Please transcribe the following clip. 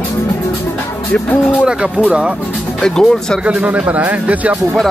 ये पूरा का पूरा एक गोल सर्कल इन्होंने बनाया है। जैसे आप ऊपर।